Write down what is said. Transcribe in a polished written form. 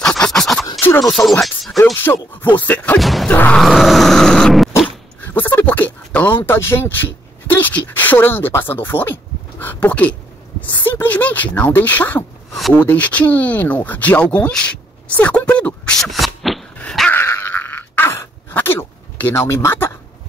Tiranossauro Rex, eu chamo você. Você sabe por quê tanta gente triste, chorando e passando fome? Porque simplesmente não deixaram o destino de alguns ser cumprido. Aquilo que não me mata.